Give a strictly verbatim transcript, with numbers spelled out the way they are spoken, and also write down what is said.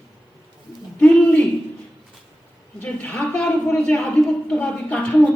দিল্লি যে ঢাকার উপরে যে আধিপত্যবাদী কাঠামো।